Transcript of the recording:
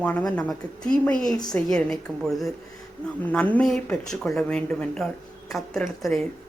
நமக்கு தீமையை செய்ய நினைக்கும் பொழுது நாம் நன்மையை பெற்றுக்கொள்ள வேண்டும் என்றால் கர்த்தரிடத்திலே.